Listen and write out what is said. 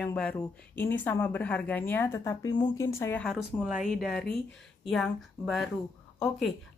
Yang baru. Ini sama berharganya, tetapi mungkin saya harus mulai dari yang baru. Oke.